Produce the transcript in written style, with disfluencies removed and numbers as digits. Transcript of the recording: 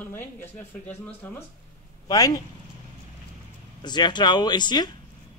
وۄنۍ یۄس مےٚ فرجس منٛز تھٲومٕژ۔ وۄنۍ زیٹھراوو أسۍ یہِ۔